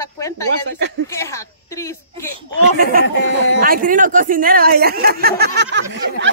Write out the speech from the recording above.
Cuenta, ella dice que es actriz, que ojo. Actriz no cocinera, vaya.